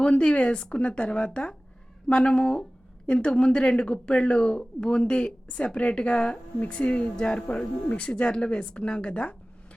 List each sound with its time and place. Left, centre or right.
0.0 s speech: left